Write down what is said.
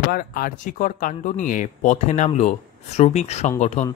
এবার আরজিকর কাণ্ড নিয়ে পথে নামল শ্রমিক সংগঠন।